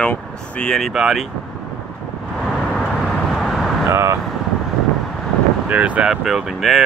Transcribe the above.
Don't see anybody. There's that building there.